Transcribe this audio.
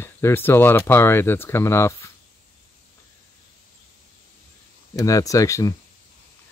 There's still a lot of pyrite that's coming off in that section.